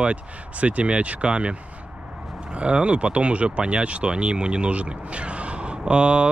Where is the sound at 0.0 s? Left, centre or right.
Right.